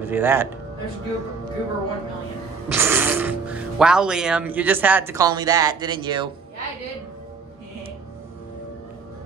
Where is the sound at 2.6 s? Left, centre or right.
Centre.